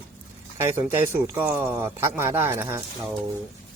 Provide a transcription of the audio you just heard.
ใครสนใจสูตรก็ทักมาได้นะฮะ เรา